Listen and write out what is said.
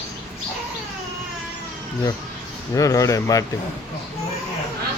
જો જો રડે માટી.